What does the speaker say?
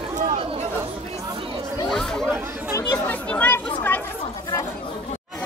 Денис, поснимай, пускай.